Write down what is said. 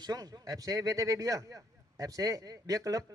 Xuân, FC VTV Bia, FC Bia Club.